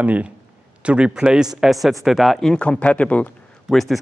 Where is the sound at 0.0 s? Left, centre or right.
Right.